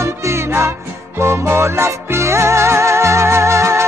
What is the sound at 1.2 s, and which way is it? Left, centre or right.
Music, right.